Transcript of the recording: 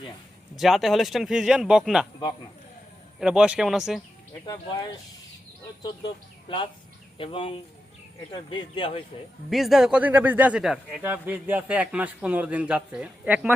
যাতে Holstein Friesian বকনা। বকনা। এটা বয়স কেমন আছে? এটা বয়স 14 প্লাস এবং এটা বীজ দেওয়া হয়েছে। বীজ দেওয়া কতদিনকার বীজ দেওয়া আছে এটার? এটা বীজ দেওয়া আছে 1 মাস 15 দিন যাচ্ছে। 1 মাস।